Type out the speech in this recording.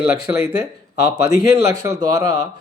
లక్షలైతే ఆ 15 లక్షల ద్వారా.